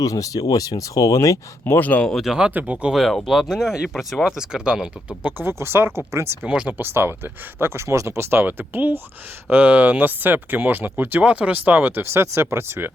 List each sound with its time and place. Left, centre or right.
0.0 s speech: left
1.6 s speech: left
2.2 s speech: centre
2.5 s speech: right
2.9 s speech: centre
5.2 s speech: right
6.5 s speech: centre
6.7 s speech: right